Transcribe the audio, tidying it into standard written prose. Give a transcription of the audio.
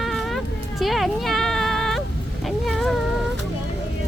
지우 안녕. 안녕.